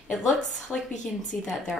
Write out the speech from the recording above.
It looks like we can see that there